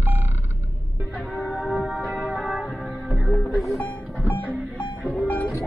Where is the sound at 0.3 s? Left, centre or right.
Right.